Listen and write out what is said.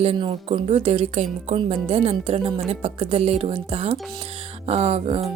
ನೋಡಿಕೊಂಡು ದೇವ್ರಿಗೆ ಕೈ ಮುಕ್ಕೊಂಡು ಬಂದೆ. ನಂತರ ನಮ್ಮ ಮನೆ ಪಕ್ಕದಲ್ಲೇ ಇರುವಂತಹ.